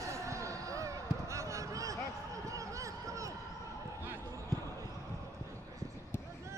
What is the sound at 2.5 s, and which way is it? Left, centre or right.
Run, right.